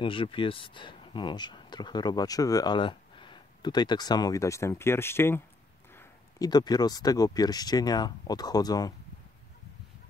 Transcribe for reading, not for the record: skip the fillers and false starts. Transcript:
Grzyb jest może trochę robaczywy, ale tutaj tak samo widać ten pierścień i dopiero z tego pierścienia odchodzą.